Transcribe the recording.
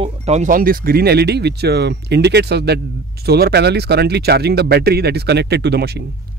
Turns on this green LED, which indicates us that solar panel is currently charging the battery that is connected to the machine.